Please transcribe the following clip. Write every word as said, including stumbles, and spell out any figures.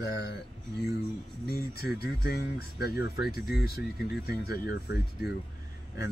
That you need to do things that you're afraid to do so you can do things that you're afraid to do. And